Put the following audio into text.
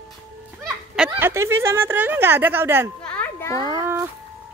ATV sama trailnya nggak ada, Kak Udan? Nggak ada. Wah.